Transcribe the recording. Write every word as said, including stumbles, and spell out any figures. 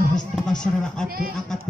Terima saudara Oki angkat.